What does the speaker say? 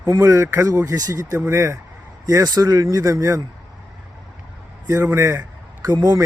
몸을 가지고 계시기 때문에 예수를 믿으면 여러분의 그 몸에